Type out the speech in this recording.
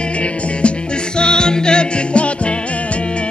እሷም ደብቋታል።